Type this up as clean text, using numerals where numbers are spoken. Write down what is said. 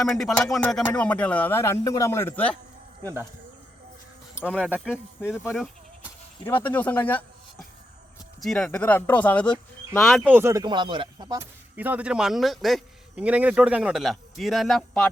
വേണ്ടി പള്ളക്ക് മണ്ണ് വെക്കാൻ വേണ്ടി മമ്മട്ടിയുള്ളത്. അതാ രണ്ടും കൂടെ നമ്മൾ എടുത്തത്. ഇതുണ്ടാ. അപ്പോൾ നമ്മൾ ഇടക്ക് ഇതിപ്പോൾ ഒരു 25 ദിവസം കഴിഞ്ഞ ചീര. ഇത് റെഡ് റോസാണ്. ഇത് 40 ദിവസം എടുക്കും വളർന്നു വരാൻ. അപ്പം ഈ സമയത്ത് ഇച്ചിരി മണ്ണ് ദേ ഇങ്ങനെ ഇങ്ങനെ ഇട്ട് കൊടുക്കാൻ അങ്ങനെ ഉണ്ടല്ലോ, ചീര എല്ലാം.